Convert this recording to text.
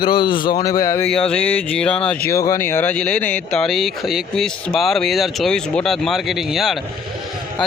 મિત્રો, સોનીભાઈ આવી ગયા છે જીરાના ચોખાની હરાજી લઈને. તારીખ 21/12/2024, બોટાદ માર્કેટિંગ યાર્ડ.